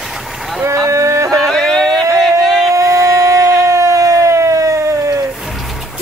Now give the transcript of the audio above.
Alhamdulillah.